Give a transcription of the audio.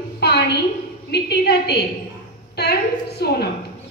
पानी, मिट्टी दा तेल, तरल सोना।